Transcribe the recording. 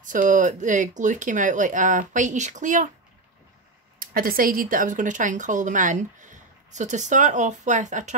So the glue came out like a whitish clear. I decided that I was going to try and colour them in. So to start off with, I